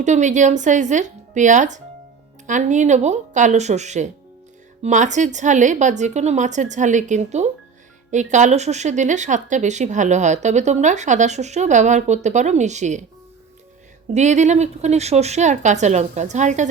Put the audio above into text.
দুটো মিডিয়াম সাইজের পেঁয়াজ আর নিয়ে নেব কালো সর্ষে। মাছের ঝালে বা যে কোনো মাছের ঝালে কিন্তু এই কালো সর্ষে দিলে স্বাদটা বেশি ভালো হয়, তবে তোমরা সাদা সর্ষেও ব্যবহার করতে পারো মিশিয়ে। দিয়ে দিলাম একটুখানি সর্ষে আর কাঁচা লঙ্কা। ঝালটা।